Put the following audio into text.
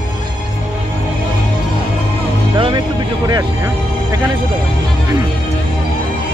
দাঁড়াও, আমি একটু ভিডিও করে আসি। হ্যাঁ, এখানে এসে দাঁড়াও।